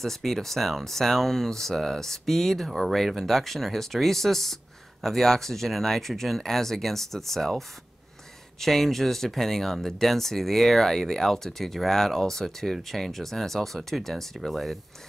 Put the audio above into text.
The speed of sound. Sound's speed or rate of induction or hysteresis of the oxygen and nitrogen as against itself changes depending on the density of the air, i.e. the altitude you're at, also too changes, and it's also too density related.